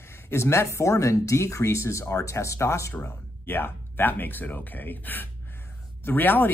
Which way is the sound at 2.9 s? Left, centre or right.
Left.